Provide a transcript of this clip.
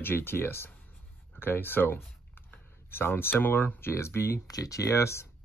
JTS. Okay, so sounds similar, JSB, JTS.